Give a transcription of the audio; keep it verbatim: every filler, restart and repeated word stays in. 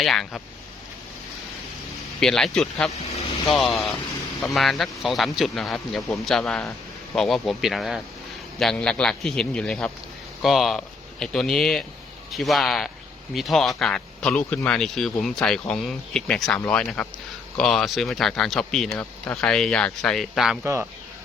อย่างครับ เปลี่ยนหลายจุดครับ ก็ ประมาณสักสองสามจุดนะครับ เดี๋ยวผมจะมาบอกว่าผมเปลี่ยนอะไร อย่างหลักๆที่เห็นอยู่เลยครับ ก็ไอตัวนี้ที่ว่ามีท่ออากาศทะลุขึ้นมานี่คือผมใส่ของ X-Max สามร้อย นะครับ ก็ซื้อมาจากทาง Shopee นะครับ ถ้าใครอยากใส่ตามก็